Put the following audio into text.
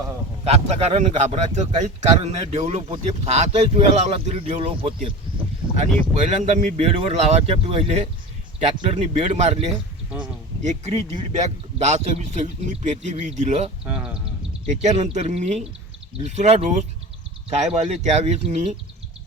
कास्तकारानं घाबरायचं काहीच कारण नाही. डेव्हलप होते. सहाचाही सुया लावला तरी डेव्हलप होते. आणि पहिल्यांदा मी बेडवर लावायच्या पहिले ट्रॅक्टरनी बेड मारले. एकरी 1.5 बॅग 10-26-26 मी पेती बी दिलं. त्याच्यानंतर मी दुसरा डोस साहेब आले त्यावेळेस मी.